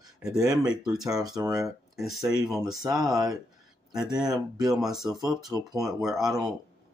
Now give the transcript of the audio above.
And then make 3 times the rent and save on the side, and then build myself up to a point where I don't.